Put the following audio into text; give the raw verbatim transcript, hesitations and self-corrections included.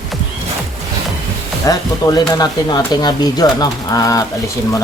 At putulin na natin yung ating video, ano, at alisin muna.